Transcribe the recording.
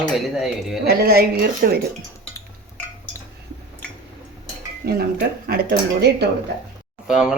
വലുതായി വരും അല്ലേ? വലുതായി വീർത്ത് വരും. ഇനി നമുക്ക് അടുത്തതും കൂടി ഇട്ട് കൊടുക്കാം. അപ്പോൾ നമ്മൾ.